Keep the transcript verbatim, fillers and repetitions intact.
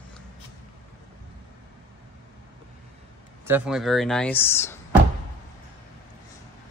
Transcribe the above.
Definitely very nice.